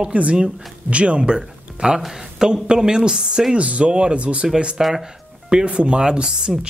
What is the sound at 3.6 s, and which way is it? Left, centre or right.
Speech, right.